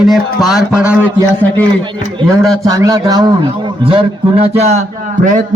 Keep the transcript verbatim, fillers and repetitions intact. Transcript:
पार पाडावेत यासाठी एवढा चांगला ग्राउंड जर कुणाच्या प्रयत्न.